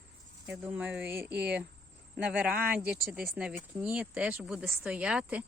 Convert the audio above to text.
Я думаю, і на веранді чи десь на вікні теж буде стояти.